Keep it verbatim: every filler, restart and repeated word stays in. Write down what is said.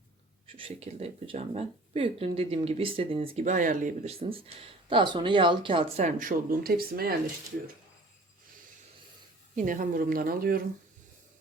Şu şekilde yapacağım ben. Büyüklüğünü dediğim gibi istediğiniz gibi ayarlayabilirsiniz. Daha sonra yağlı kağıt sermiş olduğum tepsime yerleştiriyorum. Yine hamurumdan alıyorum.